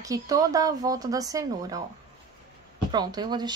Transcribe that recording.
Aqui toda a volta da cenoura, ó. Pronto, eu vou deixar.